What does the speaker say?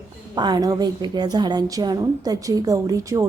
पानं वेगवेगळ्या झाडांची आणून त्याची गौरीची.